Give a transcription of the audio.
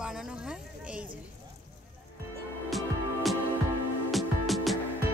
বানানো হয়। এই যে।